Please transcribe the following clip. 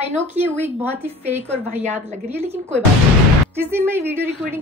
I know कि ये wig बहुत ही फेक और वाहियात लग रही है, लेकिन कोई बात नहीं। जिस दिन मैं वीडियो रिकॉर्डिंग